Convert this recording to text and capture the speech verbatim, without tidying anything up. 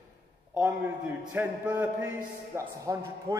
I'm gonna do ten burpees, that's a hundred points.